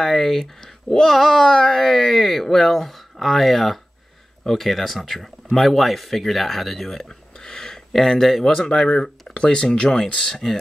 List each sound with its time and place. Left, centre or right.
0.0 s speech: centre
8.8 s speech: left